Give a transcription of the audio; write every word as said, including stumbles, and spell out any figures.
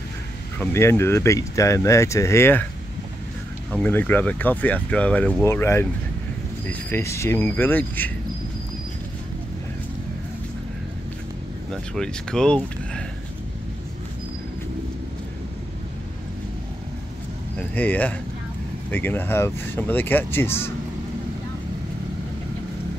From the end of the beach down there to here, I'm going to grab a coffee after I've had a walk round this fishing village. And that's what it's called. And here they're going to have some of the catches.